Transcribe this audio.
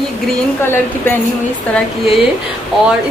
ये green colour की पहनी हुई इस तरह की है ये। और।